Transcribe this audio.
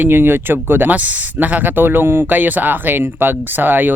Yung YouTube ko. Mas nakakatulong kayo sa akin pag sa